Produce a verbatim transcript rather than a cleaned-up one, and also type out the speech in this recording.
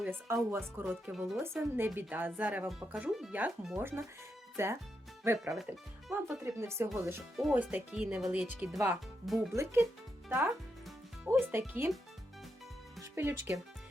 А у вас коротке волосся, не біда. Зараз я вам покажу, як можна це виправити. Вам потрібно всього лише ось такі невеличкі два бублики та ось такі шпилючки.